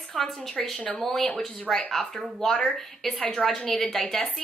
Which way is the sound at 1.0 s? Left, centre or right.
Centre.